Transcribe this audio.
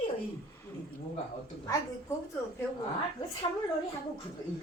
뭐가 어떤 거? 아, 거기서 배우고. 아, 그 사물놀이하고 그거.